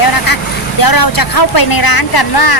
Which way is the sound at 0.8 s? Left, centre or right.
Left.